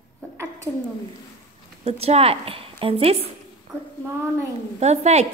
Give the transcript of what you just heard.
Good afternoon. Good try. And this? Good morning. Perfect.